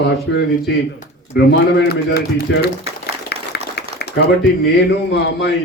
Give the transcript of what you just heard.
ఆశీర్వదించి బ్రహ్మాండమైన మెజారిటీ ఇచ్చారు. కాబట్టి నేను మా అమ్మాయి.